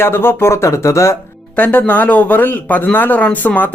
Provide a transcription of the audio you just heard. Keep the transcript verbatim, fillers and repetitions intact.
യാദവ് പുറത്തെടുത്തത്. തന്റെ നാല് ഓവറിൽ പതിനാല് റൺസ് മാത്രം.